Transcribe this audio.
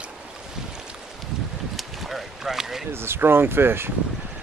All right, Brian, you ready? This is a strong fish.